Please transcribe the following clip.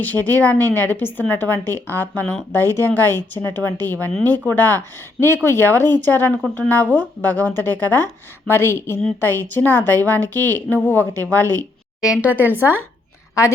శరీరాన్ని నడిపిస్తున్నటువంటి ఆత్మను ధైర్యంగా ఇచ్చినటువంటి ఇవన్నీ కూడా నీకు ఎవరు ఇచ్చారనుకుంటున్నావు? భగవంతుడే కదా. మరి ఇంత ఇచ్చిన దైవానికి నువ్వు ఒకటి ఇవ్వాలి. ఏంటో తెలుసా? అది.